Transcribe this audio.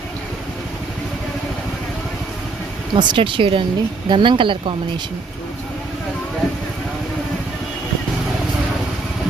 Mustard shade అండి, గంధం colour combination.